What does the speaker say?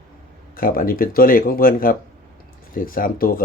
ครับ อันนี้เป็นตัวเลขของเพิ่นครับ เลขสามตัว